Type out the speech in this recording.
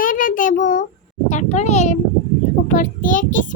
নেড়ে দেব। তারপর এর উপর দিয়ে।